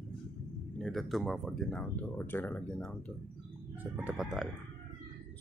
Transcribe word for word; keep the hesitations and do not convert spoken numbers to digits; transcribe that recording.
Near the tomb of Aguinaldo or General Aguinaldo. So punta pa tayo.